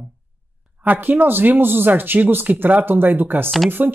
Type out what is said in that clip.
Aqui nós vimos os artigos que tratam da educação infantil.